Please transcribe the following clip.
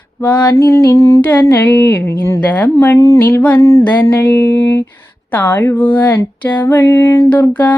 வானில் நின்றனள் இந்த மண்ணில் வந்தனள். தாழ்வு அற்றவள் துர்கா.